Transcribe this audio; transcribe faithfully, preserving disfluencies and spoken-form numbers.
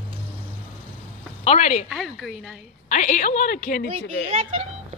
Alrighty. I have green eyes. I ate a lot of candy Wait, today.